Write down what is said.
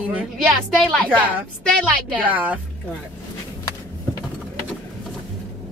Yeah, stay like that. Stay like that. Drive. Right.